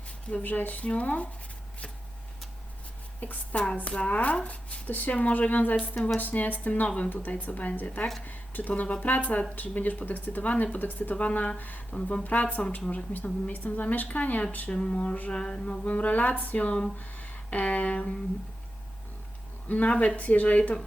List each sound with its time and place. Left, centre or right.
0.4 s speech: left
3.2 s a woman's voice: left
14.7 s speech: centre
15.3 s speech: centre
17.0 s a sound: left
19.6 s speech: left